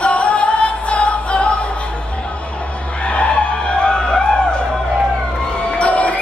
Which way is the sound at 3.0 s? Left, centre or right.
Left.